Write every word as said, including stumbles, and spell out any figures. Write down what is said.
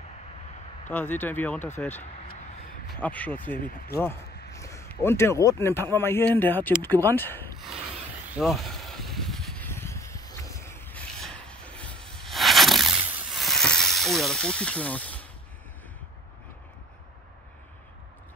Da seht ihr, wie er runterfällt. Absturz, Baby. So. Und den roten, den packen wir mal hier hin. Der hat hier gut gebrannt. So. Oh ja, das Rot sieht schön aus.